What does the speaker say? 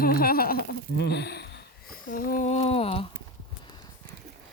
โอ้